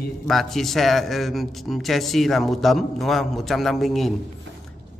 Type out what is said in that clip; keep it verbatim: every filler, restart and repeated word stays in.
Bạt chi xe Chelsea là một tấm đúng không? một trăm năm mươi nghìn.